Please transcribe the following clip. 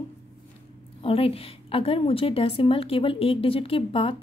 Alright, अगर मुझे decimal केवल एक डिजिट के बाद।